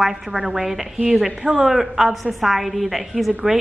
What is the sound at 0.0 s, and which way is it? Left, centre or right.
A woman's voice, centre.